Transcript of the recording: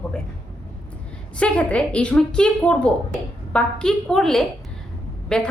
হবে। সেক্ষেত্রে এই সময় কি করব বা কি করলে ব্যথা